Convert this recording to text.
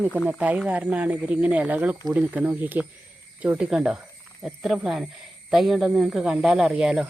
നിൽക്കുന്ന തൈ കാരണമാണ് ഇവരിങ്ങനെ ഇലകൾ കൂടി നിൽക്കുന്നത്. നോക്കിക്കേ, ചോട്ടിക്കണ്ടോ എത്ര പ്ലാൻ തൈ ഉണ്ടെന്ന് നിങ്ങൾക്ക് കണ്ടാലറിയാലോ.